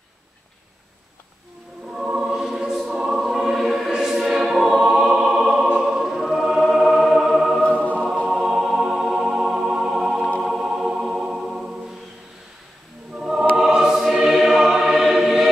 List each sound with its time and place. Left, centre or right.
1.9 s choir: centre
5.8 s music: centre
7.6 s music: left
8.3 s music: centre
13.2 s music: centre
13.6 s choir: centre